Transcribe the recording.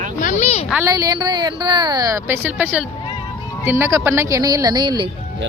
Mummy. ಅಲ್ಲ, ಇಲ್ಲಿ ಏನ್ರ ಏನ್ರ ಸ್ಪೆಷಲ್ ಸ್ಪೆಷಲ್ ತಿನ್ನಕ ಪನ್ನಕ ಏನೂ ಇಲ್ಲನೇ ಇಲ್ಲಿ?